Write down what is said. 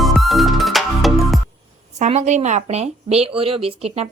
સામગ્રીમાં આપણે બે ઓરિયો બિસ્કિટના.